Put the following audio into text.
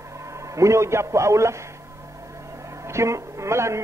Mu ñëw jàpp aw laf ci malaan.